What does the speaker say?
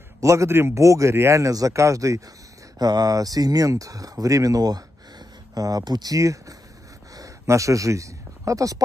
Благодарим Бога реально за каждый сегмент временного пути нашей жизни. Это.